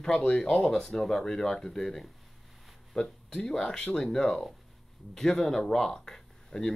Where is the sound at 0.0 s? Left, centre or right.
Centre.